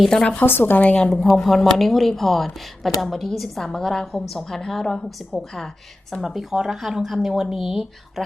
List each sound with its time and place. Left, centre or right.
0.2 s a woman's voice: left
0.4 s a woman's voice: left
0.8 s a woman's voice: left
1.4 s a woman's voice: centre
6.2 s speech: centre